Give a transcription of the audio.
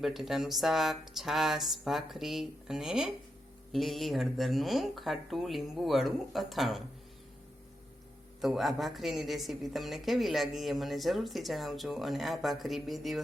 બટેટાનું શાક, છાશ, ભાખરી અને લીલી હળદરનું ખાટું લીંબુવાળું અથાણું. તો આ ભાખરીની રેસીપી તમને કેવી લાગી એ મને જરૂરથી જણાવજો. અને આ ભાખરી 2 દિવસ.